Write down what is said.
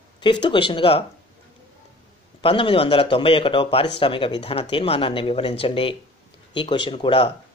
Fifth క్వశ్చన్గా 1991వ పారిశ్రామిక విధాన తీర్మానాన్ని వివరించండి. ఈ క్వశ్చన్ కూడా.